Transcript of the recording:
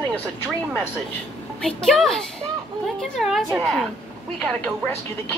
Us a dream message. My gosh! Look at their eyes are cool. We gotta go rescue the kids.